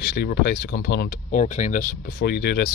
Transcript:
Actually replace the component or clean it before you do this.